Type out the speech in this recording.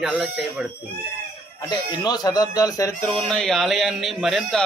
నెలలో చేయబడుతుంది. అంటే ఎన్నో శతాబ్దాల చరిత్ర ఉన్న ఈ ఆలయాన్ని మరింత